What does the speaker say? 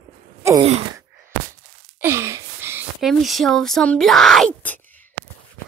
Let me show some light.